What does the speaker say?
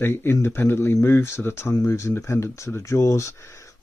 They independently move, so the tongue moves independent to the jaws.